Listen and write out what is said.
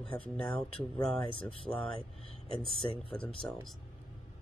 Have now to rise and fly and sing for themselves.